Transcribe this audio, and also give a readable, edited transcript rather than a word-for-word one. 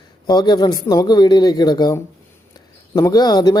Okay friends, നമുക്ക് വീഡിയോയിലേക്ക് കിടക്കാം. നമുക്ക് ആദ്യമായി